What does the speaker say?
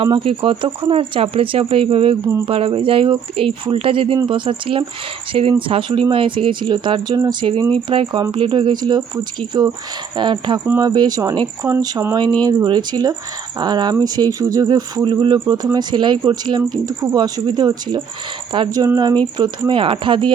আমাকে কতক্ষণ আর চাপড়ে চাপড়ে এইভাবে ঘুম পাড়াবে। যাই হোক, এই ফুলটা যেদিন বসাচ্ছিলাম সেদিন শাশুড়ি মা এসে গেছিলো, তার জন্য সেদিনই প্রায় কমপ্লিট হয়ে গেছিলো। পুচকিকেও ঠাকুমা বেশ অনেকক্ষণ সময় নিয়ে ধরেছিল, আর আমি সেই সুযোগে ফুলগুলো প্রথমে সেলাই করছিলাম, কিন্তু খুব অসুবিধে হচ্ছিলো। তার জন্য আমি প্রথমে আঠা দিয়ে।